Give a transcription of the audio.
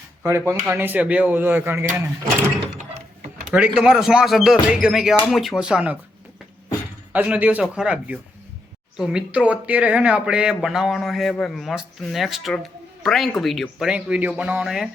ઘડી પંખા નીચે બેવું જોઈએ, કારણ કે હે ને ઘડીક તો મારો શ્વાસ અધો થઈ ગયો. મેં કે આમ છું અચાનક. આજનો દિવસ ખરાબ ગયો. તો મિત્રો, અત્યારે છે ને આપણે બનાવવાનો છે ભાઈ મસ્ત next prank video બનાવવાનો છે.